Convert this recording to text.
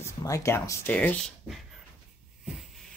My downstairs.